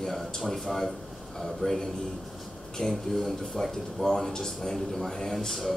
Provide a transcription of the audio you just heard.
25, Braden, he came through and deflected the ball, and it just landed in my hands. So.